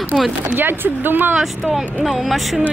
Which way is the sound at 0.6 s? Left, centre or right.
Right.